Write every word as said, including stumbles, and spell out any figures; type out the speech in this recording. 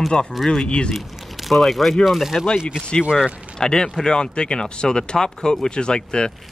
Comes off really easy. But like right here on the headlight, you can see where I didn't put it on thick enough. So the top coat, which is like the